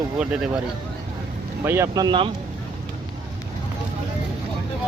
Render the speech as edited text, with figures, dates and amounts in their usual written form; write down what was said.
উপহার দিতে পারি। ভাই, আপনার নাম?